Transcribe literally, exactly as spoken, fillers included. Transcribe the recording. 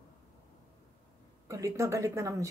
Galit na galit na naman.